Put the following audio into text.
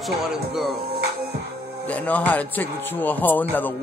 To all them girls that know how to take it to a whole nother.